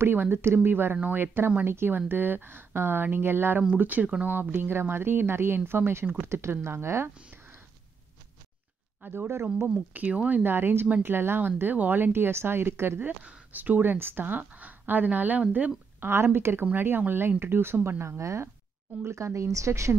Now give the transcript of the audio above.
எப்படி வந்து திரும்பி வரணும், எத்தனை மணிக்கு வந்து நீங்கள் எல்லாரும் முடிச்சிருக்கணும் அப்படிங்கிற மாதிரி நிறைய இன்ஃபர்மேஷன் கொடுத்துட்டு இருந்தாங்க. அதோட ரொம்ப முக்கியம், இந்த அரேஞ்ச்மெண்ட்லலாம் வந்து வாலண்டியர்ஸாக இருக்கிறது ஸ்டூடெண்ட்ஸ் தான். அதனால வந்து ஆரம்பிக்கிறதுக்கு முன்னாடி அவங்களெல்லாம் இன்ட்ரடியூஸும் பண்ணாங்க. உங்களுக்கு அந்த இன்ஸ்ட்ரக்ஷன்.